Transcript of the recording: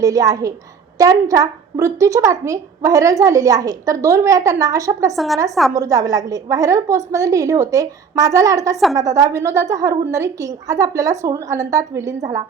आहे. त्यांच्या मृत्यूची बातमी व्हायरल झालेली आहे. तर दोन वेळा त्यांना अशा प्रसंगांना सामोरं जावे लागले. व्हायरल पोस्टमध्ये लिहिले होते, माझा लाडका सम्यादादा, विनोदाचा हरहुन्नरी किंग आज आपल्याला सोडून अनंतात विलीन झाला.